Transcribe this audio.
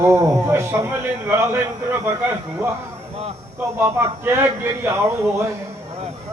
જો સમય લઈને વેળા લઈને ઉતરે પ્રકાશ ભુવા, તો બાપા ક્યાંક ગેડી આળો હોય.